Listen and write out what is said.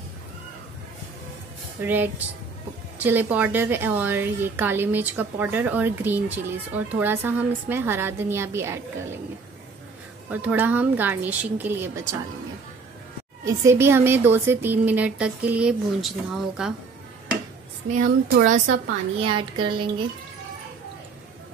Red chilli powder और ये काली मिर्च का पाउडर और ग्रीन चिलीज, और थोड़ा सा हम इसमें हरा धनिया भी ऐड कर लेंगे और थोड़ा हम गार्निशिंग के लिए बचा लेंगे। इसे भी हमें 2 से 3 मिनट तक के लिए भूनना होगा। इसमें हम थोड़ा सा पानी ऐड कर लेंगे।